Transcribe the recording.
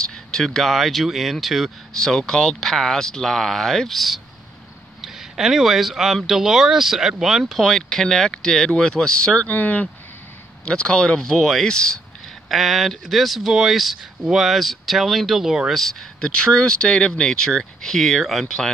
To guide you into so-called past lives. Anyways, Dolores at one point connected with a certain, let's call it a voice, and this voice was telling Dolores the true state of nature here on planet.